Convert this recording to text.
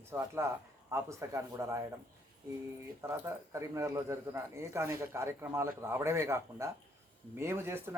So అట్లా ఆ పుస్తకాన్ని కూడా రాయడం. ఈ తర్వాత కరీంనగర్లో జరుగుతున్న అనేక అనేక కార్యక్రమాలకు రావడమే కాకుండా మేము చేస్తున్న.